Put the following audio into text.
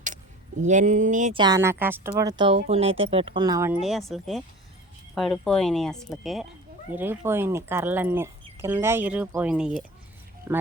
ఇవన్నీ చాలా కష్టపడి తవ్వుకుని అయితే పెట్టుకున్నామండి. అసలుకి పడిపోయినాయి, అసలుకి ఇరిగిపోయినాయి కర్రలన్నీ కింద ఇరిగిపోయినాయి.